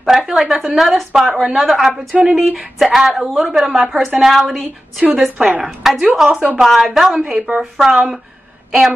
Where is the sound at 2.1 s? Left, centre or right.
Centre.